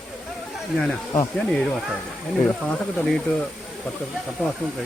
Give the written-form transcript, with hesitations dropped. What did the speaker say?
ഞാൻ 7 മാസമായി. ഞാൻ ഇവിടെ ക്ലാസ്സൊക്കെ തുടങ്ങിയിട്ട് 10 മാസം.